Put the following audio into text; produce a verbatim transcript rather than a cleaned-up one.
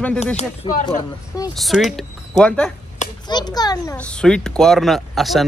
म्हणते ते स्वीट कोणता? Sweet corn. Sweet corn असं.